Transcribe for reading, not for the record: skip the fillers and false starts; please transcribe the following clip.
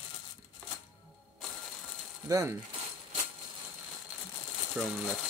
Then, from left